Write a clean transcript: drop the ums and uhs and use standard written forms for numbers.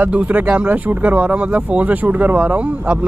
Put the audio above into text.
दूसरे camera shoot करवा रहा हूँ, मतलब फ़ोन से शूट करवा रहा हूँ। अपना।